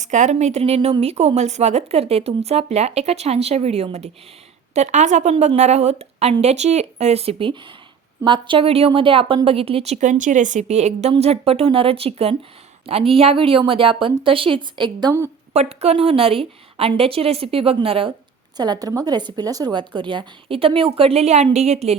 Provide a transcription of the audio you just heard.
नमस्कार मैत्रिणींनो, मी कोमल स्वागत करते तुमचं आपल्या एका छानशा व्हिडिओमध्ये. तर आज आपण बघणार आहोत अंड्याची रेसिपी. मागच्या व्हिडिओमध्ये आपण बघितली चिकनची रेसिपी, एकदम झटपट होणारं चिकन, आणि ह्या व्हिडिओमध्ये आपण तशीच एकदम पटकन होणारी अंड्याची रेसिपी बघणार आहोत. चला तर मग रेसिपीला सुरुवात करूया. इथं मी उकडलेली अंडी घेतलेली.